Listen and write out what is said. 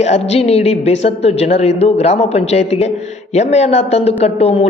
ಅರ್ಜಿ ನೀಡಿ ಬೇಸತ್ತು ಜನರು ಇಂದು ಗ್ರಾಮ ಪಂಚಾಯಿತಿಗೆ ಎಮ್ಮೆಯನ್ನು ತಂದು ಕಟ್ಟುವ.